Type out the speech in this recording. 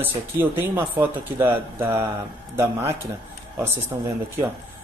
Aqui eu tenho uma foto aqui da máquina, ó, vocês estão vendo aqui, ó.